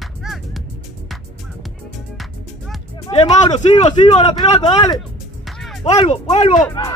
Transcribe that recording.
Bien, Mauro, sigo, sigo la pelota, dale. Vuelvo, vuelvo.